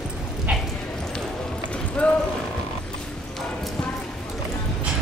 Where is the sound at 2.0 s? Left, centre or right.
Left.